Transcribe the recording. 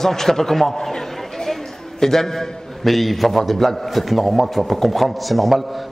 Tu t'appelles comment? Eden? Mais il va avoir des blagues, peut-être normalement, tu vas pas comprendre, c'est normal.